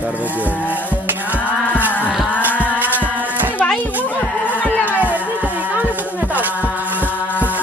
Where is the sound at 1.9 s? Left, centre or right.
Left.